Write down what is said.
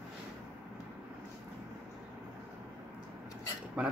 Bon.